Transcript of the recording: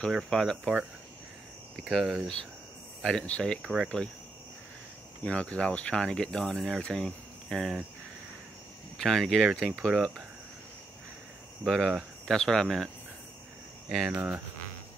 Clarify that part because I didn't say it correctly, you know, because I was trying to get done and everything and trying to get everything put up. But that's what I meant. And